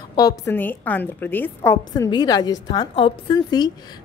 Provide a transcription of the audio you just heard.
Option A Andhra Pradesh, option B Rajasthan, option C.